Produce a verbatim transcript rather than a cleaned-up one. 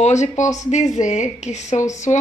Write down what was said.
Hoje posso dizer que sou sua.